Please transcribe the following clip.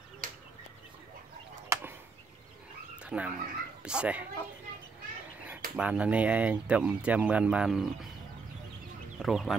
ថ្នាំពិសេសបាននេះឯងទៅចាំមិនបានរស់បាន។